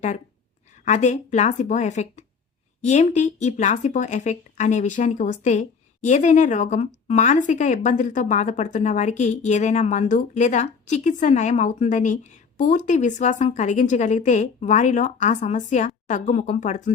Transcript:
అదే placebo effect. ఏమిటి ఈ ప్లాసిబో ఎఫెక్ట్ అనే విషయానికి వస్తే, ఏదైనా రోగం, మానసిక ఇబ్బందులతో బాధపడుతున్న వారికి ఏదైనా మందు లేదా చికిత్స నయం అవుతుందని పూర్తి విశ్వాసం కలిగించగలిగితే వారిలో ఆ సమస్య తగ్గుముఖం పడుతుంది.